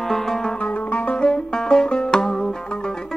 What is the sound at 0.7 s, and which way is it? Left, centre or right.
Music, left.